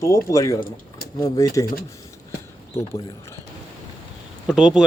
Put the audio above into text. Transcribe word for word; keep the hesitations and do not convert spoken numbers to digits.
Top കഴുകി ഇറക്കണം. ഒന്ന് വെയിറ്റ് ചെയ്യണം. ടോപ്പ് കഴുകി ഇറക്കട്ടെ. ഇപ്പോൾ ടോപ്പ്.